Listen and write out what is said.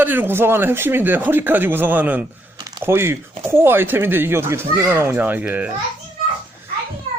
다리를 구성하는 핵심인데 허리까지 구성하는 거의 코어 아이템인데 이게 어떻게 두 개가 나오냐 이게.